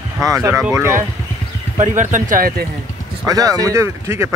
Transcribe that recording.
हाँ जरा बोलो। परिवर्तन चाहते हैं। अच्छा मुझे ठीक है।